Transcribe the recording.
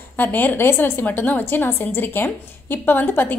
நான் ரேஷன் அரிசி மட்டும்தான் வச்சு நான் செஞ்சுருக்கேன். இப்போ வந்து பார்த்திங்கன்னா.